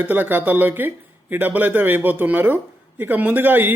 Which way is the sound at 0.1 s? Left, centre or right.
Right.